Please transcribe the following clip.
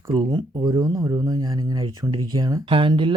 സ്ക്രൂവും ഓരോന്നോരോന്നും ഞാനിങ്ങനെ അഴിച്ചുകൊണ്ടിരിക്കുകയാണ്. ഹാൻഡിൽ.